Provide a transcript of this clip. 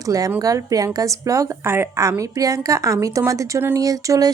Glam girl Priyanka's blog. আর আমি প্রিয়াঙ্কা, আমি তোমাদের জন্য নিয়ে চলে